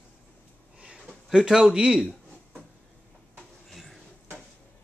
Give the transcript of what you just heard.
Who told you?